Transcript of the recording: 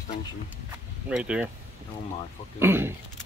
Extension. Right there. Oh my fucking.